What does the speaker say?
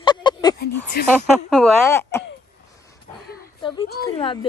I need to. What? Don't be talking about.